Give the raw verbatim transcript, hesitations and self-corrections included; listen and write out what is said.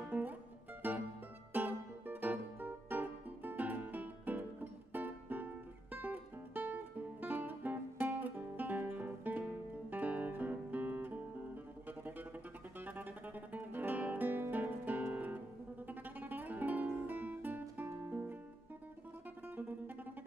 (no speech)